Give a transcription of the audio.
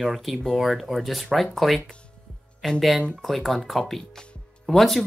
Your keyboard or just right click and then click on copy. Once you've